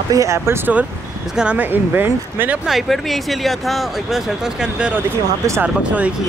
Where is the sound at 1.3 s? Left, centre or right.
Centre.